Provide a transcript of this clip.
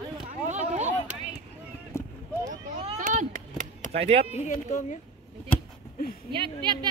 Chạy tiếp. Tí đi ăn cơm nhé. Tiếp.